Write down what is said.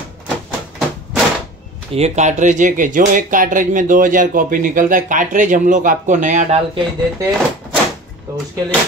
ये कार्ट्रिज है कि जो एक कार्ट्रिज में 2000 कॉपी निकलता है। कार्ट्रिज हम लोग आपको नया डाल के ही देते हैं, तो उसके लिए।